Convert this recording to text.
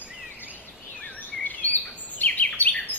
(no speech)